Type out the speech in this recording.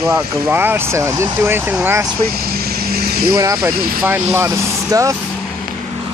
Out garage sale. I didn't do anything last week. We went up, I didn't find a lot of stuff.